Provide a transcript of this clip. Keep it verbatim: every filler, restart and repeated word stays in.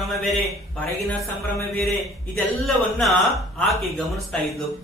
ಬೇರೆ, ಹೊರಗಿನ ಸಂಭ್ರಮ ಬೇರೆ, ಇದೆಲ್ಲವನ್ನ ಆಕೆ ಗಮನಿಸ್ತಾ ಇದ್ಲು.